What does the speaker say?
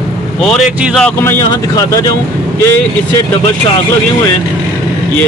और एक चीज़ आपको मैं यहाँ दिखाता जाऊँ कि इससे डबल शाक लगे हुए हैं, ये।